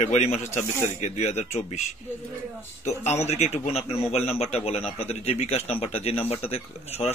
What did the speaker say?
ফেব্রুয়ারি মাসের 26 তারিখে 2024। তো আমাদেরকে একটু বোন আপনার মোবাইল নাম্বারটা বলেন, আপনাদের যে বিকাশ নাম্বারটা, যে নাম্বারটাতে সরাসরি।